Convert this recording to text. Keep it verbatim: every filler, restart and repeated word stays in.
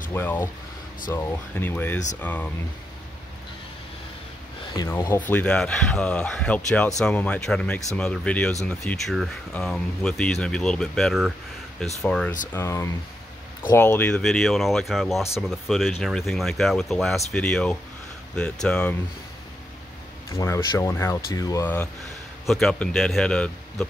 Well. So anyways, um, you know, hopefully that uh, helped you out some. I might try to make some other videos in the future um, with these, maybe a little bit better as far as um, quality of the video and all that. Kind of lost some of the footage and everything like that with the last video that um, when I was showing how to uh, hook up and deadhead a, the